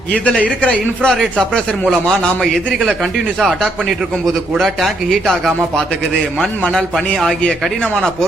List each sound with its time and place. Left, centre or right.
0.6 s a man's voice: centre
3.4 s a man's voice: centre
6.4 s a man's voice: centre